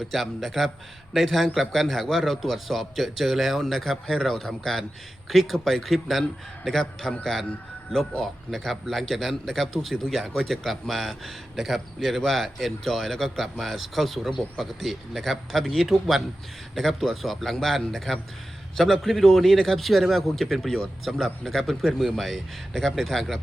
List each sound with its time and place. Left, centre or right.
0.1 s speech: centre
8.2 s speech: centre